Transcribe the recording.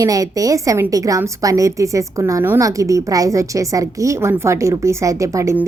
నేనైతే 70 గ్రామ్స్ పన్నీర్ తీసేసుకున్నాను. నాకు ఇది ప్రైస్ వచ్చేసరికి 140 రూపీస్ అయితే పడింది.